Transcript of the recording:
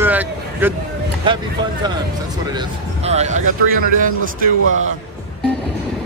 Good, happy, fun times. That's what it is. All right, I got 300 in. Let's do.